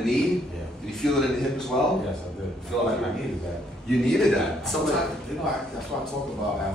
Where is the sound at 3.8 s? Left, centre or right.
Centre.